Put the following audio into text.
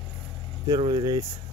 Первый рейс.